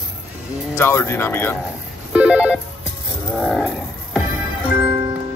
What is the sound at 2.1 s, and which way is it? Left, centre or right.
Telephone, centre.